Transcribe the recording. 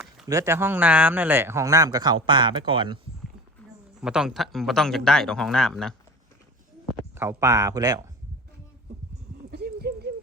เหลือแต่ห้องน้ำนั่นแหละ ห้องน้ำก็เข้าป่าไปก่อน บ่ต้องอยากได้ดอกห้องน้ำนะ เข้าป่าพู้นแล้ว